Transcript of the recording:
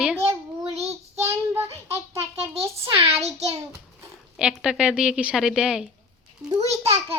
দিয়ে গুড়ি কিনবো, 1 টাকা দিয়ে শাড়ি কিনবো। 1 টাকা দিয়ে কি শাড়ি দেয়? 2 টাকা।